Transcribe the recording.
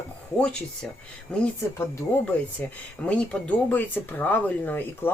Хочеться, мені це подобається, мені подобається правильно і класно.